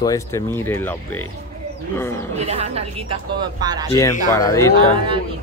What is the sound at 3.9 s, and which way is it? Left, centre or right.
Speech, centre.